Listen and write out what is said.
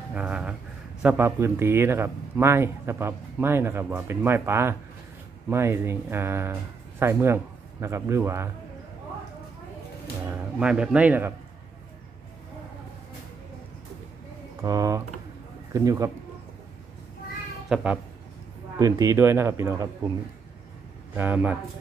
สภาพพื้นที่นะครับไม้สภาพไม้นะครับว่าเป็นไม้ป่า ไม้ สายเมืองนะครับหรือว่า ไม้แบบไหนนะครับ ก็ ขึ้นอยู่กับ สภาพ พื้นที่ด้วยนะครับพี่น้องครับผม ก็มา